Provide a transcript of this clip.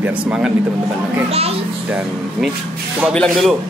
Biar semangat nih teman-teman, oke. Dan ini coba bilang dulu.